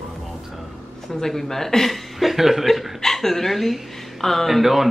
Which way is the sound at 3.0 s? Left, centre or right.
Centre.